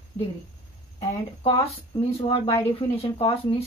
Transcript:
Degree. And cos means what? By definition, cos means